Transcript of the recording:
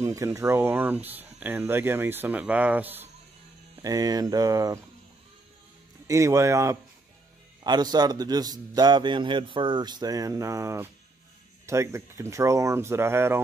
Control Arms, and they gave me some advice. And anyway, I decided to just dive in head first and take the control arms that I had on.